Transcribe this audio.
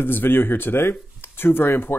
This video here today, two very important.